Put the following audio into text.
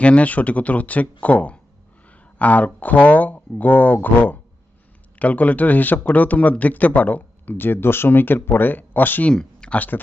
এখানে সঠিক উত্তর হচ্ছে ক। আর খ, গ, ঘ ক্যালকুলেটর হিসাব করেও তোমরা দেখতে পারো যে দশমিকের পরে অসীম আসতে।